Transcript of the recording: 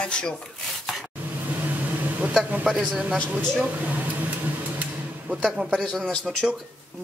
Вот так мы порезали наш лучок. Вот так мы порезали наш лучок.